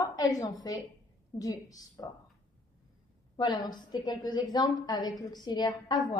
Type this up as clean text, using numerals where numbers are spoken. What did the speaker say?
Elles ont fait du sport. Voilà, donc c'était quelques exemples avec l'auxiliaire avoir.